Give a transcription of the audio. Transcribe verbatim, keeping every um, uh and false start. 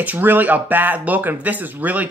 It's really a bad look, and if this is really